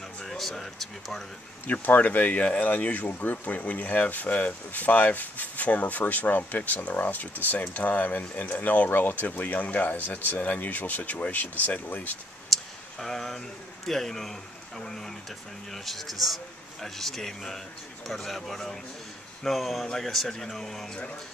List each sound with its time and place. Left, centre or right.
0.2 s speech: centre
1.7 s speech: left
12.5 s clicking: centre
13.0 s speech: centre